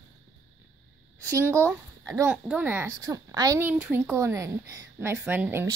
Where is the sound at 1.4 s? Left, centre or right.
Centre.